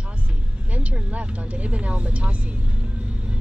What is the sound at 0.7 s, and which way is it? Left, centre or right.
Speech, right.